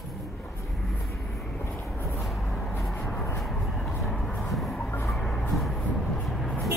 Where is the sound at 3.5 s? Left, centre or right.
Centre.